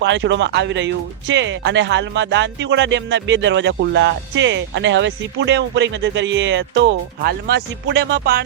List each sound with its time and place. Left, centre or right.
0.0 s speech: right